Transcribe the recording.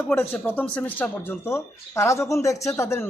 করেছে প্রথম সেমিস্টার পর্যন্ত, তারা যখন দেখছে তাদের।